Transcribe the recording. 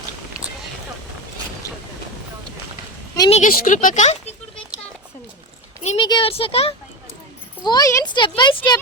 ನಿಮಗೆ ಎಷ್ಟು ಕೃಪಕ? ನಿಮಗೆ ವರ್ಷಕ? ಓ, ಏನ್ step by step.